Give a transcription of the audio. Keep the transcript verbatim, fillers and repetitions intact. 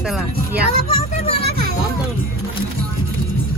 चला या.